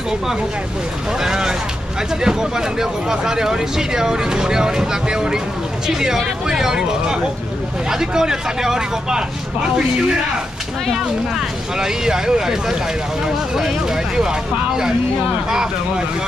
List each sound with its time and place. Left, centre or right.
1.2 s speech: centre
10.9 s speech: centre